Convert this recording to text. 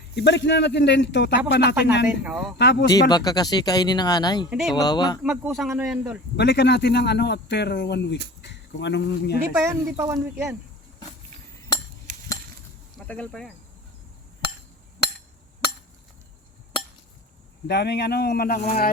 Ibalik na natin din to, takpan natin yan. Oo. Tapos Di, baka kasi kainin ng anay. Hindi, Kawawa. Magkusang ano yan, Dol. Balikan natin ng ano after one week. Kung anong nangyari. Hindi pa yan, hindi pa one week yan. Matagal pa yan. Daming ano, mga